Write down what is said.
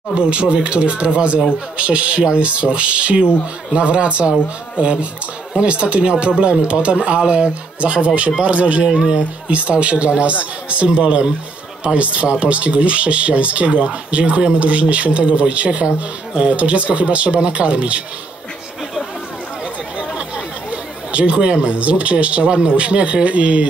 To był człowiek, który wprowadzał chrześcijaństwo, chrzcił, nawracał. No niestety miał problemy potem, ale zachował się bardzo dzielnie i stał się dla nas symbolem państwa polskiego, już chrześcijańskiego. Dziękujemy drużynie Świętego Wojciecha. To dziecko chyba trzeba nakarmić. Dziękujemy. Zróbcie jeszcze ładne uśmiechy i